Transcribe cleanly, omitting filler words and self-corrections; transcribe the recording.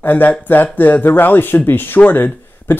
And that the rally should be shorted,